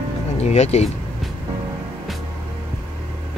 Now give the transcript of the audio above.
Rất là nhiều giá trị.